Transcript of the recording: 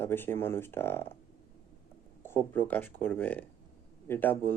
তবে সেই মানুষটা ক্ষোভ প্রকাশ করবে। এটা।